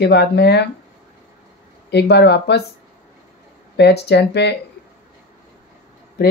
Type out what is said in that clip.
के बाद में एक बार वापस पैच चैन पे।